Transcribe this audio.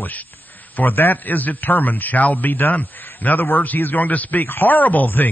For that is determined shall be done. In other words, he is going to speak horrible things.